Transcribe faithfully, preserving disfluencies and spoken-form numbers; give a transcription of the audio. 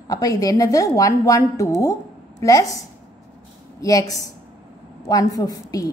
அப்போ இது என்னது? One one two plus x one fifty.